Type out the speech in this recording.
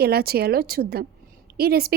ఎలా చేయాలో చూద్దాం. ఈ రెసిపీ.